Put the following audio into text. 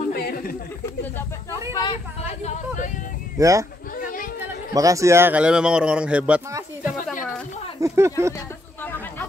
Ya. Makasih ya, kalian memang orang-orang hebat. Makasih sama-sama.